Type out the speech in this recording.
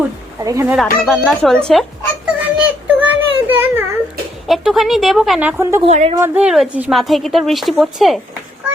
আর এখানে রান্না বান্না চলছে। একটুখানি একটুখানি দে না। একটুখানি দেবো কেন, এখন তো ঘরের মধ্যেই রয়েছিস, মাথায় কি তোর বৃষ্টি পড়ছে?